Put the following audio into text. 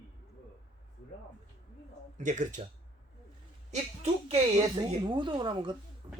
이제 그렇죠. 잎 두께에 의해서 무도 그러면 그.